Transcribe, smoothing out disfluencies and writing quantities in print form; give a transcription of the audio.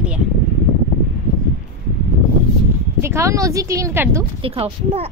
दिया। दिखाओ, nosy clean कर दूं, दिखाओ।